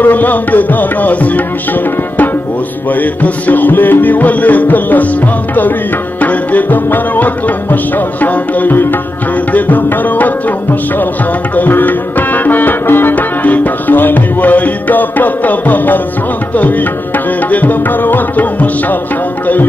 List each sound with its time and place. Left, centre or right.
0.0 s music: left